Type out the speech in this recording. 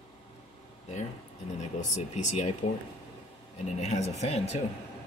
There, and then that goes to the PCI port, and then it has a fan too.